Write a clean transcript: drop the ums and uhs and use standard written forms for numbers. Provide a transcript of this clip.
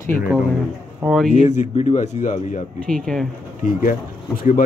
ठीक हो गया। और ये जिगबी डिवाइसेस आ गई आपकी। ठीक है। ठीक है। उसके बाद।